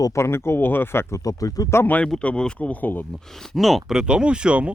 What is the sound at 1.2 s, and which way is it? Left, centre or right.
Speech, left.